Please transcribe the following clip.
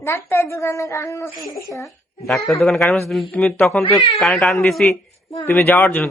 Doctor দোকানে কান মুছে দিছো। ডাক্তার দোকানে কানে মুছে, তুমি তখন তো কানে টান দিছি তুমি যাওয়ার জন্য।